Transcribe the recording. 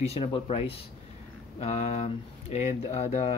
Reasonable price. And the